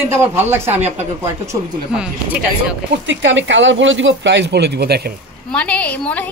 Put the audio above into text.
আমার ভালো লাগছে, আমি আপনাকে কয়েকটা ছবি তুলে পাঠিয়ে দিব। ঠিক আছে, ওকে। প্রত্যেকটা আমি কালার বলে দিব, প্রাইস বলে দিব। দেখেন মানে মনে হয়।